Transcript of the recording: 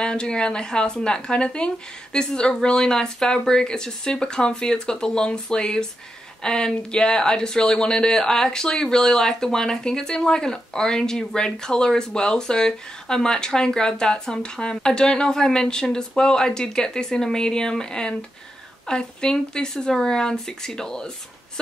Lounging around the house and that kind of thing. This is a really nice fabric. It's just super comfy. It's got the long sleeves, and yeah, I just really wanted it. I actually really like the one, I think it's in like an orangey red color as well, so I might try and grab that sometime. I don't know if I mentioned as well, I did get this in a medium, and I think this is around $60.